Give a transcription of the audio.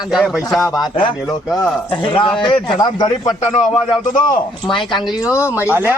એ પૈસા વાત ના મેલો કે. રાતે ધડામ ધડી પટ્ટાનો અવાજ આવતો હતો. માઈક આંગળીઓ મરી. અલ્યા.